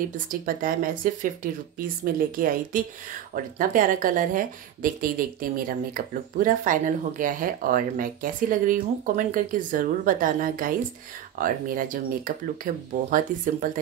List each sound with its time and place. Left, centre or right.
0.0 s a woman's voice: right